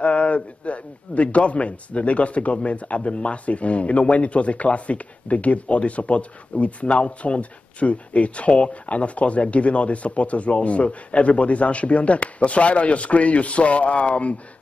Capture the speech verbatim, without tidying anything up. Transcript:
Uh, the, the government, the Lagos State government, have been massive. Mm. You know, when it was a classic, they gave all the support. It's now turned to a tour, and of course, they're giving all the support as well. Mm. So everybody's hand should be on deck. That's right. On your screen, you saw um,